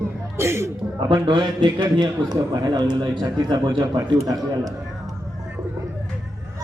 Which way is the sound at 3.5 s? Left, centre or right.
Right.